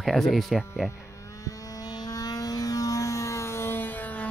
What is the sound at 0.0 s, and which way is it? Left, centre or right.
Speech, centre.